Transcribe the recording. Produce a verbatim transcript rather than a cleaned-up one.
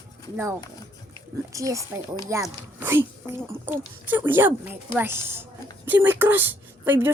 No. She is my uyab. Uy, ako. Sa uyab. My crush. Si may crush. Five years.